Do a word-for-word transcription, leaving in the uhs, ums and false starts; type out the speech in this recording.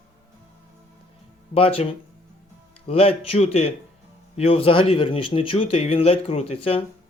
Бачимо, ледь чути, його взагалі, верніш, не чути, і він ледь крутиться.